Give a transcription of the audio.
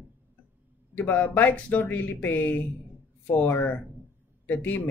'Di ba, bikes don't really pay for the team.